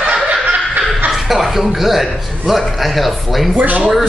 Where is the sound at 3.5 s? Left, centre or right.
Right.